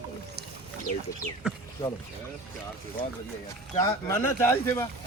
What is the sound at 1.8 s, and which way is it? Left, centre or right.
Speech, centre.